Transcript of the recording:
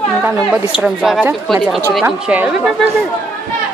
Intanto un po' di stronzate, mezzo alla città. In centro.